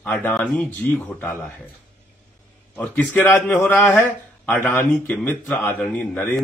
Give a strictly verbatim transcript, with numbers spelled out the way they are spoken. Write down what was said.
अडानी जी घोटाला है। और किसके राज में हो रहा है? अडानी के मित्र आदरणीय नरेंद्र।